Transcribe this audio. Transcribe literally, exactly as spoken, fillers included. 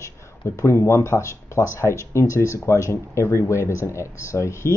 We're putting one plus h into this equation everywhere there's an x. So here,